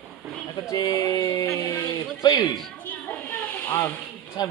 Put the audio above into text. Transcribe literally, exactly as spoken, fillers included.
はい、こっち。はい。あ、最後。